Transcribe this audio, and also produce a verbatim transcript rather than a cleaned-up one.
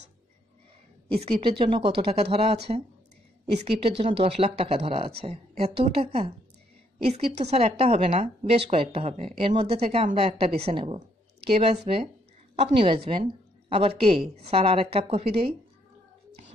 স্ক্রিপ্টের জন্য কত টাকা ধরা আছে? স্ক্রিপ্টের জন্য দশ লাখ টাকা ধরা আছে। এত টাকা? স্ক্রিপ্ট তো স্যার একটা হবে না, বেশ কয়েকটা হবে। এর মধ্যে থেকে আমরা একটা বেছে নেব। কে বাঁচবে? আপনি বাঁচবেন। আবার কে? স্যার আর এক কাপ কফি দেই।